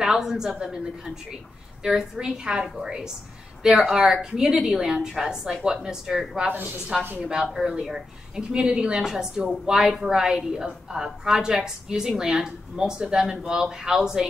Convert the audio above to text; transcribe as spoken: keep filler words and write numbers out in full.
Thousands of them in the country. There are three categories. There are community land trusts, like what Mister Robbins was talking about earlier. And community land trusts do a wide variety of uh, projects using land. Most of them involve housing.